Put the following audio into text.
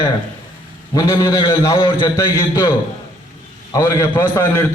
ಮುಂದಿನ ದಿನಗಳಲ್ಲಿ ನಾವು ಅವ್ರ ಜೊತೆಗಿದ್ದು ಅವರಿಗೆ ಪ್ರೋತ್ಸಾಹ ನೀಡ್ತಾ.